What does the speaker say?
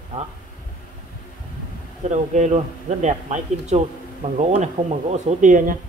Đó, rất là ok luôn, rất đẹp, máy kim chôn bằng gỗ này, không bằng gỗ số tia nhá.